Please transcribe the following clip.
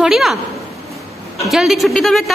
थोड़ी ना, जल्दी छुट्टी तो मैं।